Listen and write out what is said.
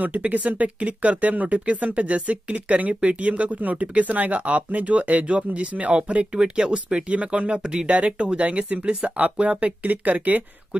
Notification पे click करते हैं। नोटिफिकेशन पे जैसे क्लिक करेंगे पेटीएम का कुछ नोटिफिकेशन आएगा। आपने जो आपने जिसमें ऑफर एक्टिवेट किया उस पेटीएम अकाउंट में आप रिडायरेक्ट हो जाएंगे। सिंपली से आपको यहाँ पे क्लिक करके कुछ